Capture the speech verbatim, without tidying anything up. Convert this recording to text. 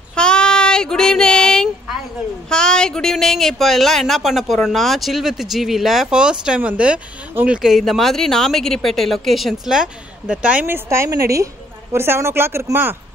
Hi, good evening. Hi, good evening. இப்போ எல்லாம் என்ன பண்ண போகிறோம்னா, சில் வித் ஜிவியில் ஃபர்ஸ்ட் டைம் வந்து உங்களுக்கு இந்த மாதிரி நாமகிரிப்பேட்டை லொக்கேஷன்ஸில் இந்த time is time என்னடி, ஒரு செவன் ஓ கிளாக் இருக்குமா?